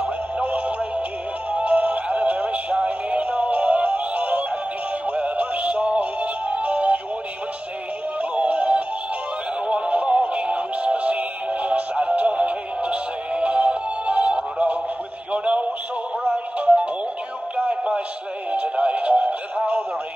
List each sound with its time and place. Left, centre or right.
0.0 s music: right
1.5 s synthetic singing: right
8.2 s synthetic singing: right
15.3 s a sound: right
16.5 s music: right
18.5 s synthetic singing: right